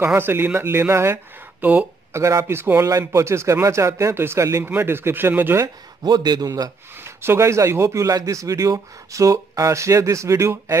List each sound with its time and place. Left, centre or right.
0.2 s a man's voice: right
1.6 s speech: right
2.1 s a man's voice: right
4.6 s speech: right
6.0 s a man's voice: right
7.0 s a man's voice: right